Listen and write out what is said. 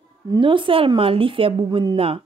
Non sèlman li fè bouboun nan.